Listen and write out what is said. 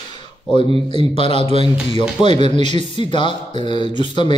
Ho imparato anch'io. Poi per necessità, giustamente.